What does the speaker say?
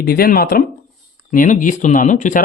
Design మాత్రం నేను గీస్తున్నాను. చూసారా?